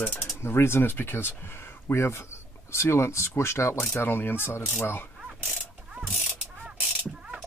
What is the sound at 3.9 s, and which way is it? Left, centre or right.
Speech, left.